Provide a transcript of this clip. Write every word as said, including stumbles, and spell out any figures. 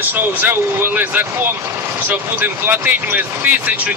Що вже ввели закон, що будемо платити ми тисячу.